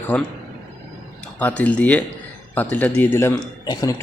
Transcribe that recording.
এখন পাতিলটা দিয়ে দিলাম। এখন একটু।